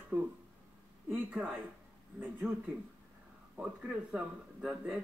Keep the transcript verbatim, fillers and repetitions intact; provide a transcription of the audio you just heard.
I kraj. Međutim, otkrio sam da deca